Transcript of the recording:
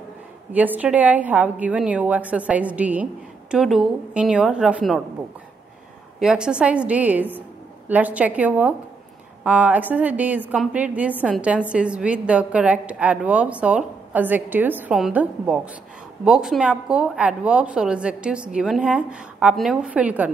Yesterday I have given you exercise D to do in your rough notebook. Your exercise D is, let's check your work. Exercise D is complete these sentences with the correct adverbs or adjectives from the box. Box में आपको adverbs और adjectives given है, आपने वो fill करना।